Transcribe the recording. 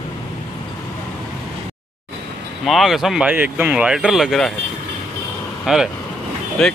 माँ कसम भाई एकदम राइडर लग रहा है तू। अरे देख।